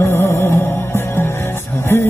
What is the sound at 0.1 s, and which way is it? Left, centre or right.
Music, left.